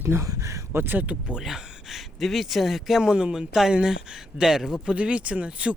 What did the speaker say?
Ну, оце тополя. Дивіться, яке монументальне дерево. Подивіться на цю.